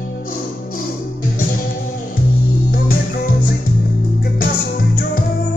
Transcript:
Non è così che passo i giorni.